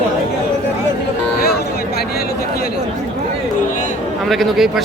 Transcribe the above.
আমরা কিন্তু এই পাশে।